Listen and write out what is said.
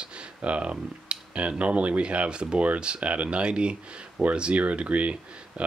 And normally we have the boards at a 90 or a 0 degree.